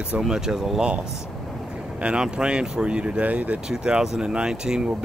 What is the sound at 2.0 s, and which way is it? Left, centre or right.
Speech, right.